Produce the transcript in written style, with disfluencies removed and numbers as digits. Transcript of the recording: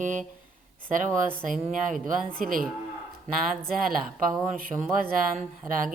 सर्व सैन्य विध्वंसिले. नाश झाला. पाहून शुंभ जाण रागे.